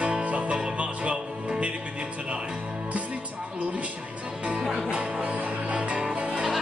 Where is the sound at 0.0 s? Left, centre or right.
Right.